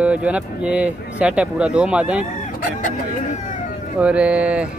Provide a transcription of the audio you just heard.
जो है ना ये सेट है पूरा, दो मादे हैं और।